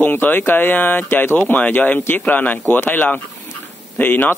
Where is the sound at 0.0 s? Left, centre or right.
Left.